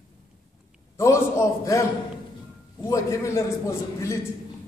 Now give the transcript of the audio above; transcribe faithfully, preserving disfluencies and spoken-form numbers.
Those of them who were given the responsibility.